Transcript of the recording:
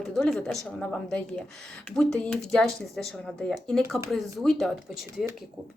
Долі за те, що вона вам дає. Будьте їй вдячні за те, що вона дає. І не капризуйте от по четвірки кубків.